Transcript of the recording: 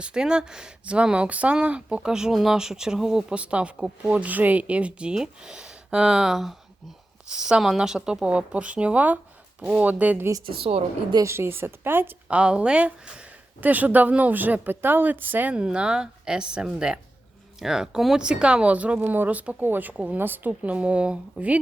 Частина. З вами Оксана. Покажу нашу чергову поставку по JFD. Сама наша топова поршньова по D240 і D65, але те, що давно вже питали, це на SMD. Кому цікаво, зробимо розпаковочку в наступному відео.